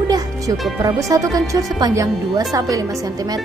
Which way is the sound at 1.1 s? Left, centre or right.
Right.